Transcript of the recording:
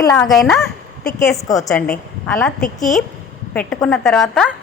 లాగైనా తిక్కేసుకోవచ్చండి. అలా తిక్కి పెట్టుకున్న తర్వాత.